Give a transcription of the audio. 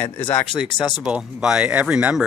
Is actually accessible by every member.